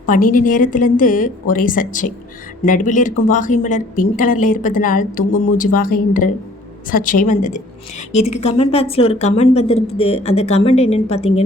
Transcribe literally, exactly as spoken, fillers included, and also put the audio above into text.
பண்ணின நேரத்துலேருந்து ஒரே சர்ச்சை. நடுவில் இருக்கும் வாகை மலர் பிங்க் கலரில் இருப்பதனால் தூங்கும் மூஞ்சி வாகை என்று சர்ச்சை வந்தது. இதுக்கு கமெண்ட் பாக்ஸில் ஒரு கமெண்ட் வந்திருந்தது. அந்த கமெண்ட் என்னென்னு பார்த்தீங்கன்னா.